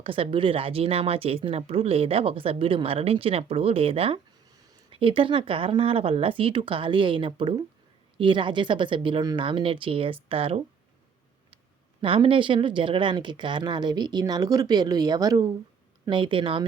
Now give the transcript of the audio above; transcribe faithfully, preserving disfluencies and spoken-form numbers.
ఒక సభ్యుడు రాజీనామా చేసినప్పుడు లేదా ఒక సభ్యుడు మరణించినప్పుడు లేదా ఇతర కారణాల వల్ల సీటు ఖాళీ అయినప్పుడు ఈ రాజ్యసభ సభ్యులను నామినేట్ చేస్తారు. నామినేషన్లు జరగడానికి కారణాలేవి? ఈ నలుగురు పేర్లు ఎవరు నైతే నామినేట్.